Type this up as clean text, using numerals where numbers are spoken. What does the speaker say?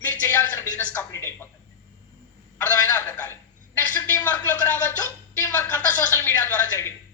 మీరు చేయాల్సిన business complete అయిపోతుంది. అర్థమైందా? అర్థం కాలేదు. Next team work లోకి రావచ్చు. టీం వర్క్ అంతా సోషల్ మీడియా ద్వారా జరిగింది.